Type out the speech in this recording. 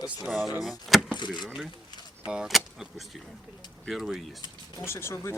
Ставимо. Прижали, Так. отпустили. Первый есть. Тому що якщо ви